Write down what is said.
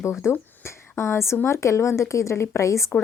ಬಹುದು. ಸುಮಾರು ಕೆಲವೊಂದಕ್ಕೆ ಇದರಲ್ಲಿ ಪ್ರೈಸ್ ಕೂಡ.